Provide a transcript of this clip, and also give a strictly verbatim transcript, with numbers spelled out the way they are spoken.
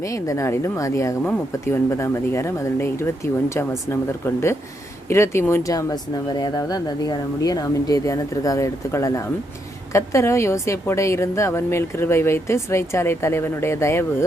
இந்த நாளிலும் ஆதியாகமம் முப்பத்தி ஒன்பதாம் அதிகாரம் அதனுடைய இருபத்தி ஒன்றாம் வசனம் முதற்கொண்டு இருபத்தி மூன்றாம் வசனம் வரை, அதாவது அந்த அதிகாரம் முடிய நாம் இன்றைய தியானத்திற்காக எடுத்துக்கொள்ளலாம். கர்த்தரோ யோசேப்போட இருந்து அவன் மேல் கிருபை வைத்து சிறைச்சாலை தலைவனுடைய தயவு.